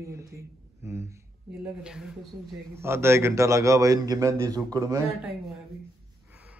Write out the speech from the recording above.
थी। ये लग रहा है मेरे को सूख जाएगी। आधा एक घंटा लगा भाई इनकी मेहंदी सूखण में। क्या टाइम हुआ अभी?